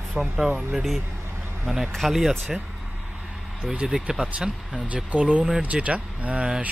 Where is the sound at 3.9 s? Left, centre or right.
Centre.